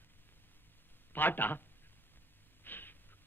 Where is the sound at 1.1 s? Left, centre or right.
Left.